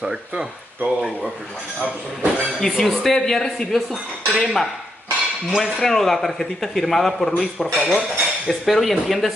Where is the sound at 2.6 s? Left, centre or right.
Centre.